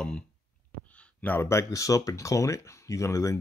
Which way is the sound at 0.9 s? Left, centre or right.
Left.